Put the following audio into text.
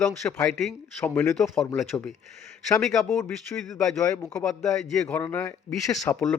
অংশে ফাইটিং সম্মিলিত ফর্মুলা ছবি। শাম্মী কাপুর, বিশ্বজিৎ বা জয় মুখোপাধ্যায় যে ঘরানায় বিশেষ সাফল্য।